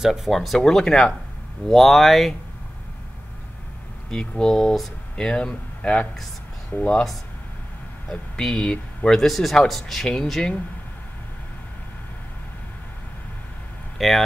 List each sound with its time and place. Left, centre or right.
0.0 s speech: centre
4.1 s speech: centre
8.1 s speech: centre
13.9 s speech: centre